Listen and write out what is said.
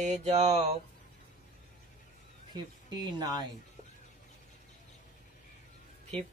Age of 59.